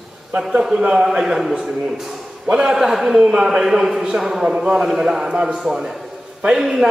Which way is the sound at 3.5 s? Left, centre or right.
Centre.